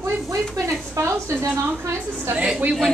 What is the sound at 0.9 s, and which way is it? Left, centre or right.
A woman's voice, right.